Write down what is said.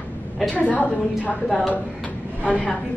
It turns out that when you talk about unhappy